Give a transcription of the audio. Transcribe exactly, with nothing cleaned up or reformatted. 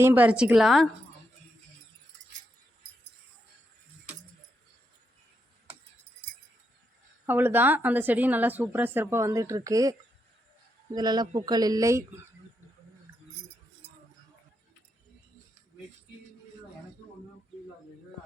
இதையும் பறிச்சிக்கலாம். அவ்வளோதான். அந்த செடியும் நல்லா சூப்பராக சிறப்பாக வந்துகிட்ருக்கு. இதிலெல்லாம் பூக்கள் இல்லை.